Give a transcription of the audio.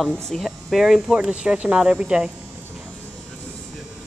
Very important to stretch them out every day.